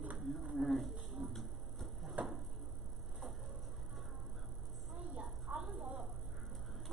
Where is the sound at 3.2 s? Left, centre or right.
Centre.